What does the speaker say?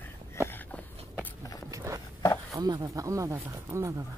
엄마 봐봐, 엄마 봐봐, 엄마 봐봐.